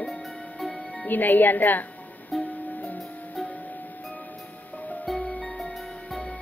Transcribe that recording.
Ninaiandaa.